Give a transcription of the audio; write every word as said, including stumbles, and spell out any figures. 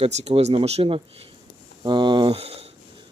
Цікавезна машина. А,